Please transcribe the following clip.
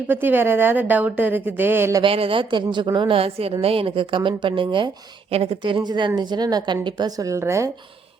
பற்றி வேறு ஏதாவது டவுட் இருக்குது, இல்லை வேறு ஏதாவது தெரிஞ்சுக்கணுன்னு ஆசை இருந்தால் எனக்கு கமெண்ட் பண்ணுங்கள். எனக்கு தெரிஞ்சதாக இருந்துச்சுன்னா நான் கண்டிப்பாக சொல்கிறேன்.